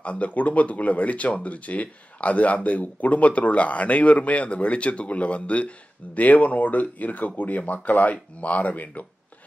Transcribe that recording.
அந்த குடும்பத்துக்குள்ள வெளிச்சம் வந்துருச்சு. அது அந்த குடும்பத்தில் உள்ள அனைவருமே அந்த வெளிச்சத்துக்குள்ள வந்து தேவனோடு இருக்கக்கூடிய மக்களாய் மாற வேண்டும்.